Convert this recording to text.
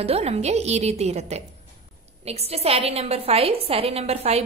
ನಮಗೆ ಈ ರೀತಿ ಇರುತ್ತೆ. Next saree number 5. Saree number 5.